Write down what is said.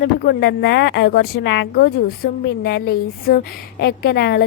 കൊണ്ടുവന്ന കുറച്ച് മാംഗോ ജ്യൂസും പിന്നെ ലേസും ഒക്കെ ഞങ്ങൾ.